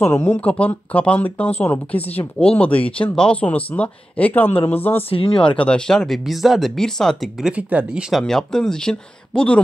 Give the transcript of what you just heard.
Sonra mum kapandıktan sonra bu kesişim olmadığı için daha sonrasında ekranlarımızdan siliniyor arkadaşlar ve bizler de 1 saatlik grafiklerde işlem yaptığımız için bu durum.